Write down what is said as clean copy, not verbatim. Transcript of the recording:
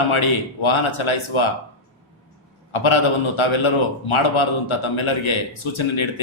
ಮಾಡಿ ವಾಹನ ಚಲಾಯಿಸುವ ಅಪರಾಧವನ್ನು ತಾವೆಲ್ಲರೂ ಮಾಡಬಾರದು ಅಂತ ತಮ್ಮೆಲ್ಲರಿಗೆ ಸೂಚನೆ ನೀಡುತ್ತೇನೆ.